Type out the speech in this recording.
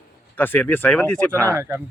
เกษตรวิสัยวันที่ 15 โฆษณาให้กัน